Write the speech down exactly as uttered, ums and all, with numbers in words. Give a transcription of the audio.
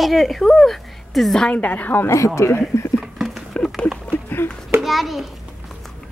Who designed that helmet, dude? Daddy.